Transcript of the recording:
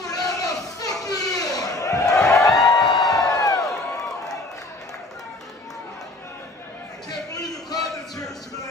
How the fuck you doing? I can't believe the crowd that's here tonight.